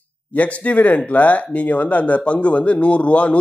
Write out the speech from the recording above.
X டிவிடெண்ட்ல நீங்க வந்து அந்த பங்கு வந்து 100 ரூபா.